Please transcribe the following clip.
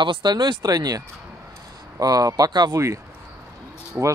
А в остальной стране, пока вы,